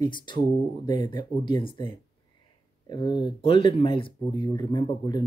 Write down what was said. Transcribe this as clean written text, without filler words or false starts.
Speaks to the audience there. Golden Miles Bhudu, you'll remember Golden